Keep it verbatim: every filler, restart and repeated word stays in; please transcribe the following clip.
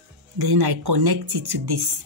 Then I connect it to this.